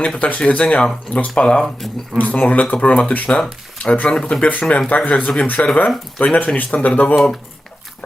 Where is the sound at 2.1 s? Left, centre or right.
Left.